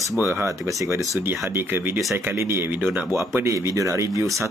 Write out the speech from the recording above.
Semua. Ha, terima kasih kepada sudi hadir ke video saya kali ni. Video nak buat apa ni? Video nak review satu